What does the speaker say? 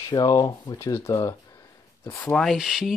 Shell, which is the Flysheet.